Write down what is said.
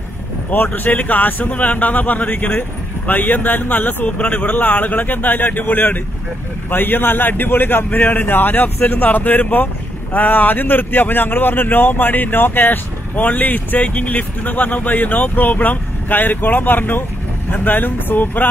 ഓട്ടോറിക്ഷയിൽ കാശൊന്നും വേണ്ടെന്നാ പറഞ്ഞിരിക്കണത്. വയ്യ എന്തായാലും നല്ല സൂപ്പറാണ്. ഇവിടെയുള്ള ആളുകളൊക്കെ എന്തായാലും അടിപൊളിയാണ്. വയ്യ നല്ല അടിപൊളി കമ്പനിയാണ്. ഞാനും അഫ്സലും നടന്നു വരുമ്പോ ആദ്യം നിർത്തി. അപ്പൊ ഞങ്ങൾ പറഞ്ഞു no money no cash only hitchhiking lift എന്ന് പറഞ്ഞ വയ്യ നോ പ്രോബ്ലം കയറിക്കോളാൻ പറഞ്ഞു. എന്തായാലും സൂപ്പറാണ്.